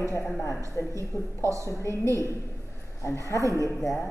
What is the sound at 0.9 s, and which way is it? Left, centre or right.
A woman's voice, right.